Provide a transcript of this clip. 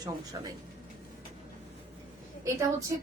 সমস্যা নেই। এটা হচ্ছে।